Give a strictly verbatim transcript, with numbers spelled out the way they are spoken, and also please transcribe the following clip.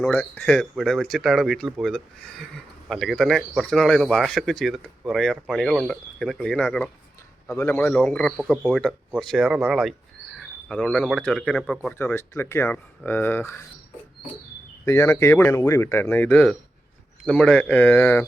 ഇവിടെ ഇവിടെ വെച്ചിട്ടാണ് വീട്ടിൽ പോയത്. അല്ലെങ്കിൽ തന്നെ കുറച്ച് നാളായി ഒന്ന് വാഷൊക്കെ ചെയ്തിട്ട് കുറേയേറെ പണികളുണ്ട്, ഇന്ന് ക്ലീൻ ആക്കണം. അതുപോലെ നമ്മളെ ലോങ് ട്രിപ്പൊക്കെ പോയിട്ട് കുറച്ചേറെ നാളായി. അതുകൊണ്ട് നമ്മുടെ ചെറുക്കനിപ്പോൾ കുറച്ച് റെസ്റ്റിലൊക്കെയാണ്. ഇത് ഞാൻ കേബിൾ ഞാൻ ഊരി വിട്ടായിരുന്നു. ഇത് നമ്മുടെ.